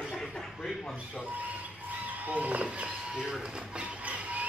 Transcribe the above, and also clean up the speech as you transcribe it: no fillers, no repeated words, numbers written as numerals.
The red one's got four-wheel steering.